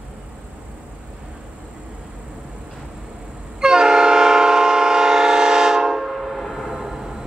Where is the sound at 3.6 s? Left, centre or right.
Centre.